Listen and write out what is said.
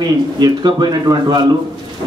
ఎత్తుకపోయినటువంటి వాళ్ళు.